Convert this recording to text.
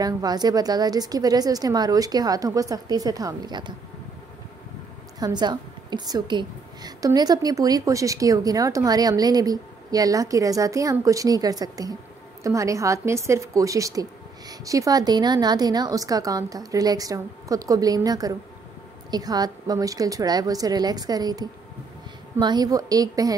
रंग वाज़े बदला था, जिसकी वजह से उसने मारोश के हाथों को सख्ती से थाम लिया था। हमज़ा, it's okay, तुमने तो अपनी पूरी कोशिश की होगी ना, और तुम्हारे अमले ने भी। यह अल्लाह की रज़ा थी, हम कुछ नहीं कर सकते हैं। तुम्हारे हाथ में सिर्फ कोशिश थी, शिफा देना ना देना उसका काम था। रिलैक्स रहो, खुद को ब्लेम ना करो। एक हाथ बमुश्किल छुड़ाए वो उसे रिलैक्स कर रही थी। माही, वो एक बहन।